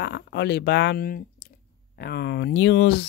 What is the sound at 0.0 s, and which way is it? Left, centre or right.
Speech, left.